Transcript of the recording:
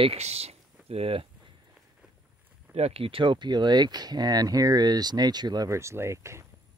Lakes, the Duckutopia Lake, and here is Nature Lovers Lake.